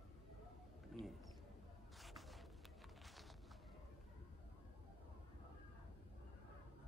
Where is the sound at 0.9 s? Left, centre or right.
Centre.